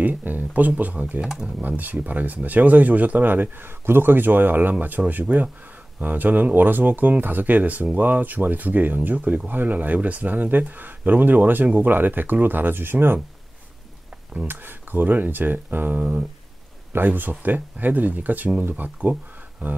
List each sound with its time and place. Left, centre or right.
0.0 s speech: right
1.2 s speech: centre
1.6 s speech: right
14.1 s a sound: centre
14.5 s speech: right
16.9 s speech: right